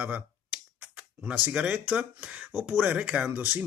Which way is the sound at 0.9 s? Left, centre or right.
Centre.